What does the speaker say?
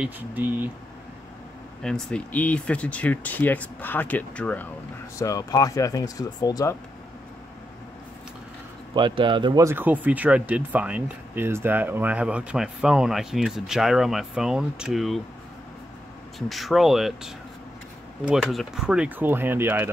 HD, and it's the E52TX Pocket Drone. So pocket, I think it's because it folds up. But there was a cool feature I did find, is that when I have it hooked to my phone, I can use the gyro on my phone to control it, which was a pretty cool handy item.